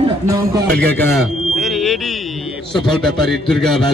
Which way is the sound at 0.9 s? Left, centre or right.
Centre.